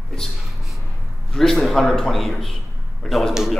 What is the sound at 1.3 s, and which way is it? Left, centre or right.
A man's voice, centre.